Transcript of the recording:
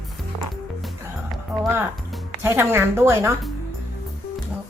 เพราะว่าใช้ทำงานด้วยเนาะ แล้ว